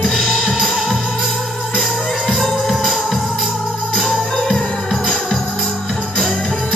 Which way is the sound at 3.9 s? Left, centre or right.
Centre.